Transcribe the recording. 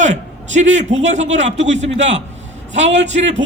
7일 보궐선거를 앞두고 있습니다. 4월 7일.